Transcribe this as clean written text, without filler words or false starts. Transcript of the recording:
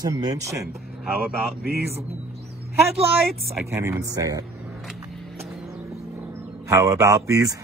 To mention, how about these headlights? I can't even say it. How about these